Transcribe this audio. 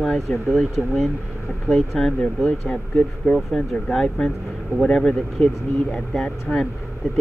Their ability to win at playtime, their ability to have good girlfriends or guy friends, or whatever that kids need at that time, that